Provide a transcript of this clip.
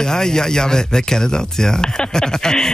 Ja, wij kennen dat, ja.